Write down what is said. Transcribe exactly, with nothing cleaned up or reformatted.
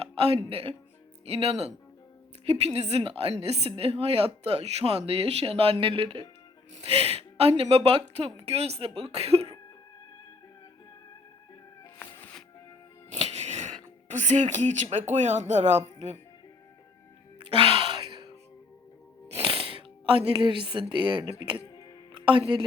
Anne, inanın hepinizin annesini, hayatta şu anda yaşayan anneleri, anneme baktığım gözle bakıyorum. Bu sevgiyi içime koyan da Rabbim. Ah. Annelerinizin değerini bilin. Anneler.